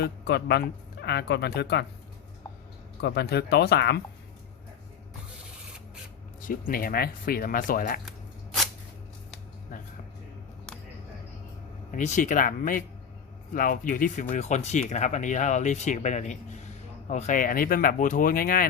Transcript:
กดบันทึกก่อน กดบันทึกโต๊ะ3ชึบนี่เห็นไหม feed ออกมาสวยแล้ว นะครับ อันนี้ฉีกกระดาษไม่ เราอยู่ที่ฝีมือคนฉีกนะครับ อันนี้ถ้าเรารีบฉีกไปแบบนี้ โอเค อันนี้เป็นแบบบลูทูธง่ายๆ